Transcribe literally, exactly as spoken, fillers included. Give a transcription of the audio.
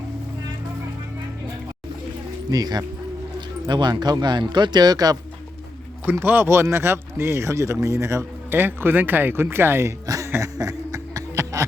นี่ครับ ระหว่างเข้างานก็เจอกับ คุณพ่อพลนะครับ นี่ครับอยู่ตรงนี้นะครับ เอ๊ะ คุณนั่นไข่คุณไก่